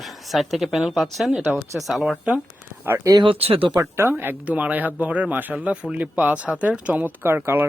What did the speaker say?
Side থেকে panel পাচ্ছেন। এটা হচ্ছে সালোয়ারটা, আর এই হচ্ছে দোপাট্টা, একদম 2.5 হাত বহরের, মাশাআল্লাহ, ফুললি 5 হাতের চমৎকার কালার।